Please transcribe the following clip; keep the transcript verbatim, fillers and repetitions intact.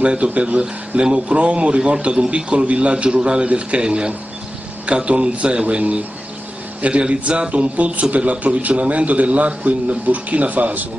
Per l'emocromo rivolto ad un piccolo villaggio rurale del Kenya, Kathonzweni. È realizzato un pozzo per l'approvvigionamento dell'acqua in Burkina Faso.